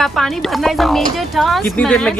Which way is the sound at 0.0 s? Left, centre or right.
Centre.